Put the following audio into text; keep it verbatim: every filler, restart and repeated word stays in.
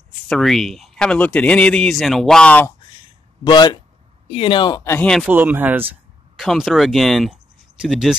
three. Haven't looked at any of these in a while, but you know, a handful of them has come through again to the disc.